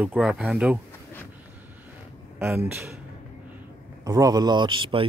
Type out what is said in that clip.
Grab handle and a rather large space.